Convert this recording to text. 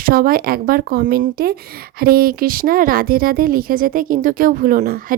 সবাই একবার কমেন্টে হরে কৃষ্ণা রাধে রাধে লিখে যেতে কিন্তু কেউ ভুলো না। হরে।